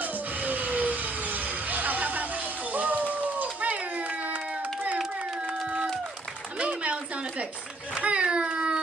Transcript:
I'm making my own sound effects.